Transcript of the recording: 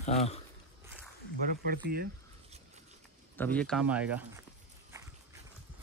हाँ, बर्फ पड़ती है तब ये काम आएगा।